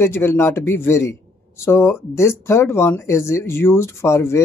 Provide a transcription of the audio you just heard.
Will not be vary. So this third one is used for.